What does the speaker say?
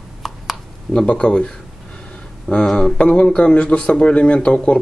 на боковых. Подгонка между собой элементов корпуса.